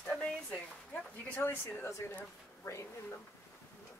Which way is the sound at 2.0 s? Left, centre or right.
Left.